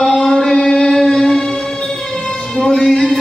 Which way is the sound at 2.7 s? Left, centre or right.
Left.